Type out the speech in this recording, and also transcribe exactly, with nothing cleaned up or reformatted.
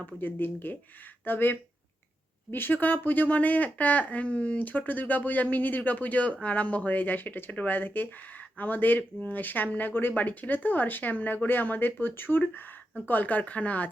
পুজোর দিনকে। তবে বিশ্বকর্মা পুজো মানে একটা ছোট্ট দুর্গা পূজা, মিনি দুর্গা পুজো আরম্ভ হয়ে যায় সেটা ছোটোবেলা থেকে। আমাদের শ্যামনগরে বাড়ি ছিল তো, আর শ্যামনগরে আমাদের প্রচুর কলকারখানা আছে।